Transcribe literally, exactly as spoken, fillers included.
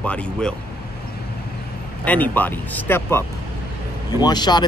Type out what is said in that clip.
Will. Anybody, step up. You want a shot at